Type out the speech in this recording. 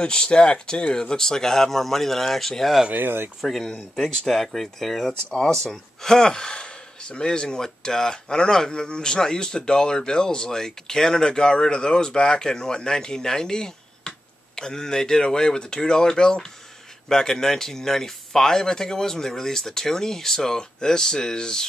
Huge stack too. It looks like I have more money than I actually have, eh? Like friggin' big stack right there. That's awesome. Huh. It's amazing what, I don't know, I'm just not used to dollar bills. Like, Canada got rid of those back in, what, 1990? And then they did away with the $2 bill back in 1995, I think it was, when they released the toonie. So this is